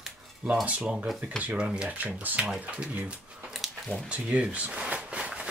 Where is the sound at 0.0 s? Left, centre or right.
Centre.